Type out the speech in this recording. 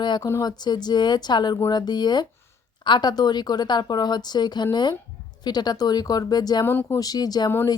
এখন হচ্ছে যে চালের গুঁড়া দিয়ে আটা তৈরি করে তারপরে হচ্ছে এখানে পিঠাটা তৈরি করবে। যেমন খুশি যেমন।